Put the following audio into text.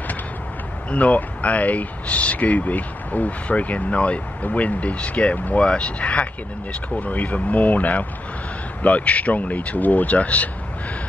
Not a Scooby all friggin' night. The wind is getting worse. It's hacking in this corner even more now, like strongly towards us.